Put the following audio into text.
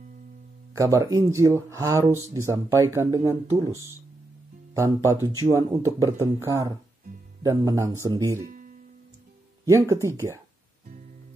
Kabar Injil harus disampaikan dengan tulus, tanpa tujuan untuk bertengkar dan menang sendiri. Yang ketiga,